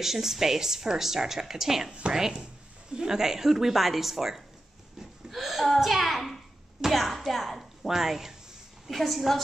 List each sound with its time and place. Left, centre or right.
0.0 s a woman's voice: centre
1.9 s a woman's voice: right
2.1 s a woman's voice: centre